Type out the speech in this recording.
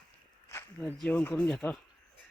आता जेवण करून घेतो.